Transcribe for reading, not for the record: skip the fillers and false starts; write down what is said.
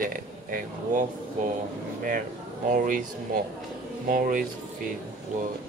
And worked for Maurice Moore. Maurice Field were.